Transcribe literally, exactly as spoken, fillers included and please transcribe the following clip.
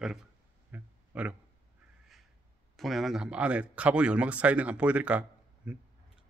여러분, 예, 어려워. 분해하는 거 한번 안에 카본이 얼마나 쌓이는 거 한번 보여드릴까? 응?